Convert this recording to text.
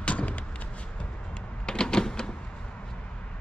(no speech)